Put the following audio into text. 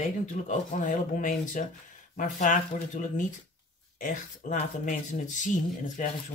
Weten natuurlijk ook wel een heleboel mensen. Maar vaak wordt natuurlijk niet echt laten mensen het zien. En dat krijg ik soms.